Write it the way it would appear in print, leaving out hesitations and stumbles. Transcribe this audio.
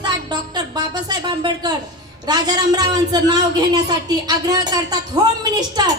Doctor Babasaheb Ambedkar राजारामरावांचं नाव घेण्यासाठी आग्रह करतात होम मिनिस्टर.